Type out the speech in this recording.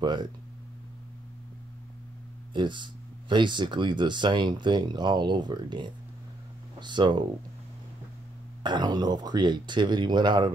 But it's basically the same thing all over again. So I don't know if creativity went out of